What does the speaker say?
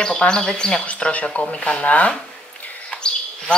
Από πάνω δεν την έχω στρώσει ακόμη καλά.